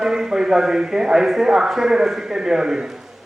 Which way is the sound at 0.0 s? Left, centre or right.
Centre.